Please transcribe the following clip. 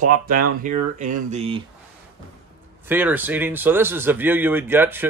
Plop down here in the theater seating. So this is the view you would get should